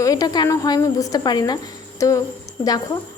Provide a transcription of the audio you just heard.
এটা কেন হয় আমি বুঝতে পারি না। তো দেখো।